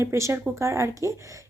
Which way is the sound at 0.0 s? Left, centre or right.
Right.